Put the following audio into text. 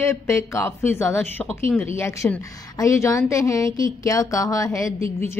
पे काफ़ी ज़्यादा शॉकिंग रिएक्शन। आइए जानते हैं कि क्या कहा है दिग्विजय।